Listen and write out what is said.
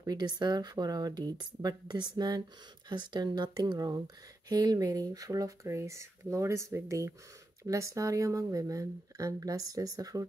We deserve for our deeds, but this man has done nothing wrong. Hail Mary, full of grace, the Lord is with thee. Blessed are you among women, and blessed is the fruit